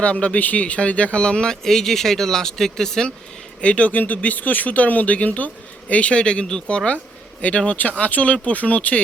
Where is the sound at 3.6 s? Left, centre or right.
Left.